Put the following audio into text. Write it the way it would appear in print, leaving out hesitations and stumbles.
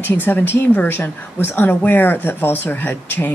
1917 version was unaware that Walser had changed.